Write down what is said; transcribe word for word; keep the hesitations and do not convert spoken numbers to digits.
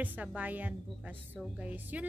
Sa bayan bukas. So guys, yun.